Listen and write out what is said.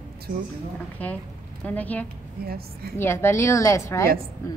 Two. Okay. Tender here? Yes. Yes, but a little less, right? Yes.